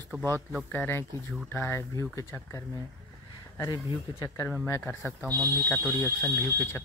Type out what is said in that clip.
तो बहुत लोग कह रहे हैं कि झूठा है व्यू के चक्कर में। अरे व्यू के चक्कर में मैं कर सकता हूँ, मम्मी का तो रिएक्शन व्यू के चक्कर।